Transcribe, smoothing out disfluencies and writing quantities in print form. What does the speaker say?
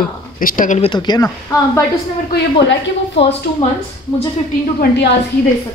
Struggle भी तो किया ना। हाँ, बट उसने मेरे को ये बोला कि वो फर्स्ट 2 मंथ्स मुझे 15 to 20 hours ही दे सकता।